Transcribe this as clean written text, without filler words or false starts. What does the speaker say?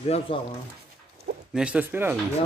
Bu ham sog'lom. Nechta sut beradi?